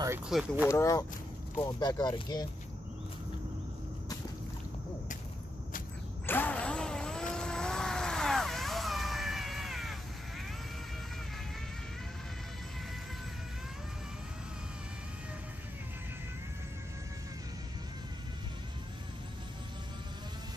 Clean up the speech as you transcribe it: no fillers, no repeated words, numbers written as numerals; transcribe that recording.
All right, cleared the water out. Going back out again. Ooh.